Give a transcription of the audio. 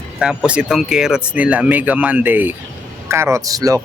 Tapos itong carrots nila, Mega Monday. Carrots, local.